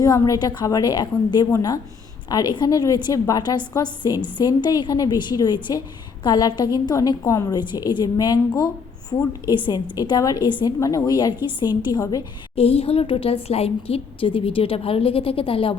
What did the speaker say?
আমরা এটা খাবারে এখন দেব না। আর এখানে রয়েছে বাটারস্কচ সেন্ট, সেন্টটাই এখানে বেশি রয়েছে, কালারটা কিন্তু অনেক কম রয়েছে। এই যে mango food essence, এটা আবার এসেন্ট মানে ওই আর কি সেন্টই হবে। এই হলো total slime kit. যদি ভিডিওটা ভালো লেগে থাকে তাহলে।